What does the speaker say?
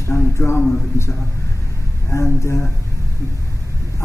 Understand the drama of it and so on. And.